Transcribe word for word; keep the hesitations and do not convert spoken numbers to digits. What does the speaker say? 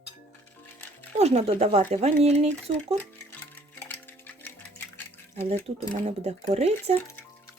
Можна додавати ванільний цукор, але тут у мене буде кориця.